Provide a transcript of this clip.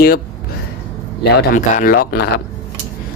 ยึบ แล้วทำการล็อกนะครับ